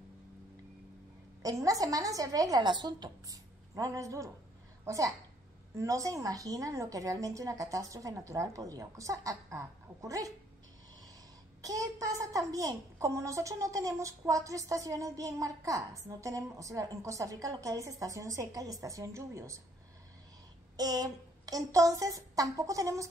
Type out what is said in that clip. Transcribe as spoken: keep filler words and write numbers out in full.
En una semana se arregla el asunto. No, no es duro. O sea, no se imaginan lo que realmente una catástrofe natural podría ocurrir. ¿Qué pasa también? Como nosotros no tenemos cuatro estaciones bien marcadas, no tenemos, o sea, en Costa Rica lo que hay es estación seca y estación lluviosa. Eh, entonces, tampoco tenemos